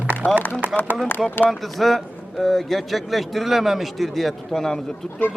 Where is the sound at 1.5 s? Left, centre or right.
Centre.